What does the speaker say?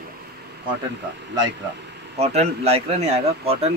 Cotton का Lycra, cotton Lycra नहीं आएगा, कॉटन।